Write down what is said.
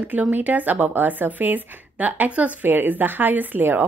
Kilometers above Earth's surface, the exosphere is the highest layer of